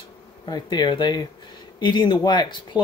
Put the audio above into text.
right there. They eating the wax.